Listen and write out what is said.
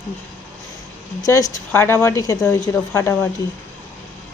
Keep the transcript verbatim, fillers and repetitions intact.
Just ফাটাফাটি খেতে হয়েছিল, ফাটাফাটি।